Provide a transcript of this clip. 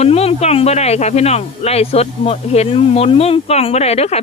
มุนมุมกล้องบ่ได้ค่ะพี่น้องไล่สดเห็นหมุนมุมกล้องบ่ได้เด้อค่ะ